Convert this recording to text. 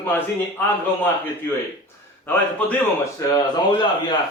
В магазині AgroMarket.ua. Давайте подивимось. Замовляв я.